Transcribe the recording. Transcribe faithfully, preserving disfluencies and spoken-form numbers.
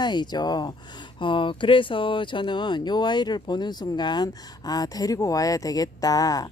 아이죠. 어, 그래서 저는 요 아이를 보는 순간 아, 데리고 와야 되겠다.